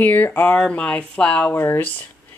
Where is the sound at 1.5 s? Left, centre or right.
Left.